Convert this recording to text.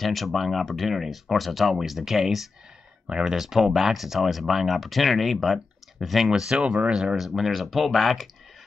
Potential buying opportunities. Of course, that's always the case. Whenever there's pullbacks, it's always a buying opportunity. But the thing with silver is when there's a pullback,